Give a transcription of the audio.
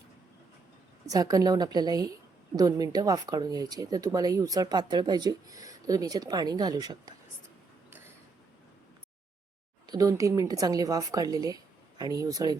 झाकण लावून आपल्याला ही 2 मिनटं वाफ काढून घ्यायची. तर तुम्हाला ही उसळ पातळ पाहिजे तर तुम्ही याच्यात पाणी घालू शकता. तर 2-3 मिनटं चांगले वाफ काढलेले आणि ही उसळ.